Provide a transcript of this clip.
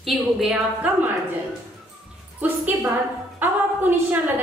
ये हो गया आपका मार्जिन। उसके बाद अब आपको निशान लगाना।